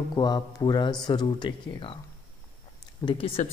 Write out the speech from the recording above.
को आप पूरा ज़रूर देखिएगा। देखिए, सबसे